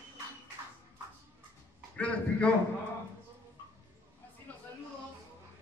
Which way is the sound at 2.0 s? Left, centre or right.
Centre.